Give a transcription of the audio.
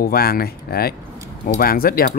Màu vàng này, đấy, màu vàng rất đẹp.